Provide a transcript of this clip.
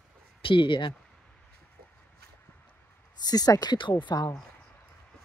Puis, si ça crie trop fort,